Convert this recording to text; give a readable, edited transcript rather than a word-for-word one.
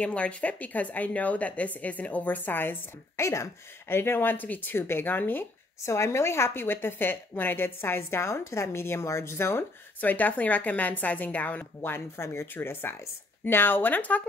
Large fit because I know that this is an oversized item and I didn't want it to be too big on me. So I'm really happy with the fit when I did size down to that medium large zone. So I definitely recommend sizing down one from your true to size. Now, when I'm talking